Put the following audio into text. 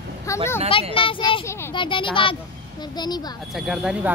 हम लोग पटना से गर्दनी बाग। गर्दनी बाग। अच्छा, गर्दनी बाग।